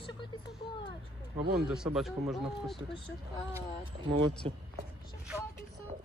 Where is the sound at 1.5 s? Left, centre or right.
Centre.